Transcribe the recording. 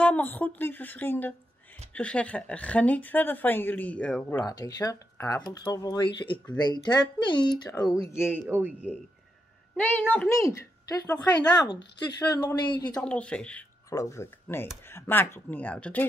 Allemaal goed, lieve vrienden. Ik zou zeggen, geniet verder van jullie, hoe laat is het? Avond zal wel wezen, ik weet het niet. Oh jee, oh jee. Nee, nog niet. Het is nog geen avond. Het is nog niet eens 5:30, geloof ik. Nee, maakt ook niet uit. Het is